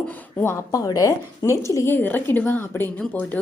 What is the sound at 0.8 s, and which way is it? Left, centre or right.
A woman's voice, left.